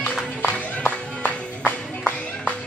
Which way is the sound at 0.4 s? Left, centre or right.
Left.